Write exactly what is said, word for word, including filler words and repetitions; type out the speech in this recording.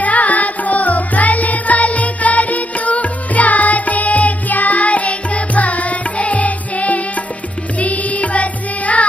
આંખો કલબલ કરતું રાતે ક્યારેક બસે છે. દિવસ.